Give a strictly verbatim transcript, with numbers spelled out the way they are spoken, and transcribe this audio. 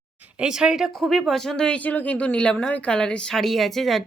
এই শাড়িটা খুবই পছন্দ হয়েছিল, কিন্তু নিলাম না, ওই কালারের শাড়ি আছে যার।